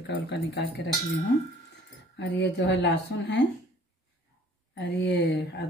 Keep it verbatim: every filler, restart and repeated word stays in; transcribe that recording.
छिलका उलका निकाल के रख ली हूँ। और ये जो है लहसुन है और ये।